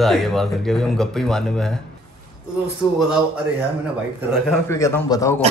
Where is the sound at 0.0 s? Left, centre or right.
Centre.